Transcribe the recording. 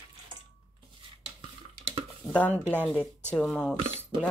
Don't blend it too much. Bu leen.